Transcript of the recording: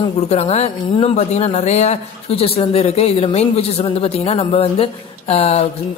கொடுக்குறாங்க. இன்னும் பார்த்தீங்கன்னா நிறைய ஃபீச்சர்ஸ் வந்து இருக்குது. இதில் மெயின் ஃபீச்சர்ஸ் வந்து பார்த்தீங்கன்னா நம்ம வந்து